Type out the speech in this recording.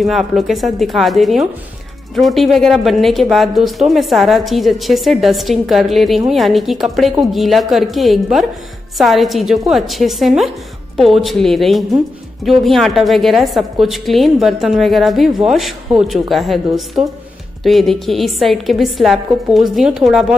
मैं आप लोग के साथ दिखा दे रही हूँ। रोटी वगैरह बनने के बाद दोस्तों मैं सारा चीज़ अच्छे से डस्टिंग कर ले रही हूँ, यानी कि कपड़े को गीला करके एक बार सारे चीज़ों को अच्छे से मैं पोंछ ले रही हूँ। जो भी आटा वगैरह है सब कुछ क्लीन, बर्तन वगैरह भी वॉश हो चुका है दोस्तों। तो ये देखिए इस साइड के भी स्लैब को पोंछ दी हूँ, थोड़ा बहुत।